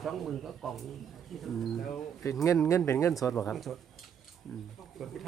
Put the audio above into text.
20,000ก็กล่อง อืมเป็นเงินสดบ่ครับ สด อืม สด.